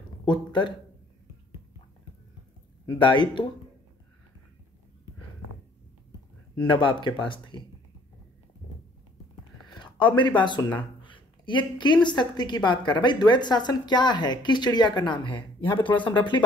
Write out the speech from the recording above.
उत्तर दायित्व नवाब के पास थी। अब मेरी बात सुनना, ये किन शक्ति की बात कर रहा है भाई? द्वैत शासन क्या है, किस चिड़िया का नाम है? यहाँ पे थोड़ा सा हम रफली।